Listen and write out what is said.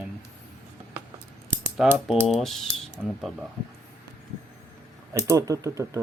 Tapos, ano pa ba? Ito.